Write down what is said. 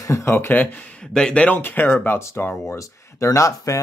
Okay? They don't care about Star Wars. They're not fans.